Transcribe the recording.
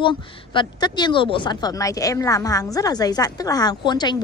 Và tất nhiên rồi, bộ sản phẩm này thì em làm hàng rất là dày dặn, tức là hàng khuôn tranh.